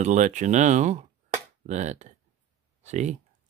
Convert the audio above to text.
To let you know that, see,